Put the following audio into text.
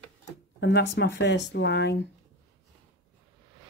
And that's my first line.